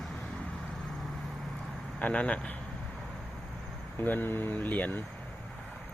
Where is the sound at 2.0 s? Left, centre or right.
Centre.